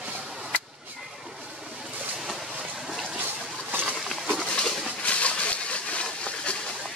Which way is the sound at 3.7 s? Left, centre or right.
Right.